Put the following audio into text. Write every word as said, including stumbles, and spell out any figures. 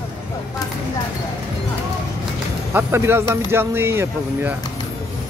Hatta birazdan bir canlı yayın yapalım ya.